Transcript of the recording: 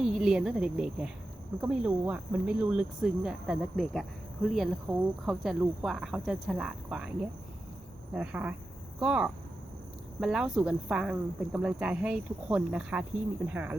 เรียนตั้งแต่เด็กๆไงมันก็ไม่รู้อ่ะ มันไม่รู้ลึกซึ้งอ่ะ แต่เด็กๆอ่ะเขาเรียนแล้วเขาจะรู้กว่า เขาจะฉลาดกว่าอย่างเงี้ย นะคะ ก็ มาเล่าสู่กันฟังเป็นกำลังใจให้ทุกคนนะคะ ที่มีปัญหา